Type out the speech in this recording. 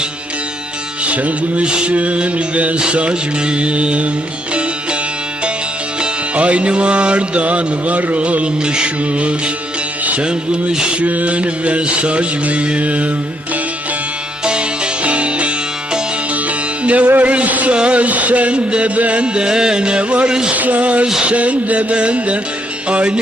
Sen gümüşsün, ben sac mıyım? Aynı vardan var olmuşuz. Sen gümüşsün, ben sac mıyım? Ne varsa sende bende, ne varsa sende bende, aynı.